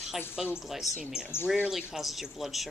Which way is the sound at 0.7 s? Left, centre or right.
Centre.